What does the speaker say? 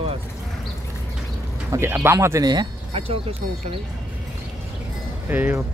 ওকে, বাম হাতে নিয়ে, হ্যাঁ। আচ্ছা, ওকে, সমস্যা নেই। এই।